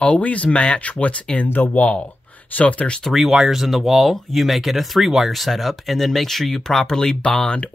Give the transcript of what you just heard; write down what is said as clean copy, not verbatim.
Always match what's in the wall. So if there's 3 wires in the wall, you make it a 3-wire setup, and then make sure you properly bond